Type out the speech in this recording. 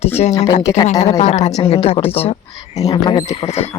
അപ്പം എനിക്ക് കെട്ടാൻ അറിയില്ല, അപ്പം അച്ഛൻ കെട്ടിക്കൊടുത്തു, അമ്മ കെട്ടിക്കൊടുത്തു.